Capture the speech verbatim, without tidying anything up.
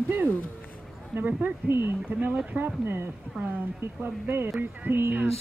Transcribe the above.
Two. Number thirteen, Camilla Trapness from Ski Club Vail. thirteen.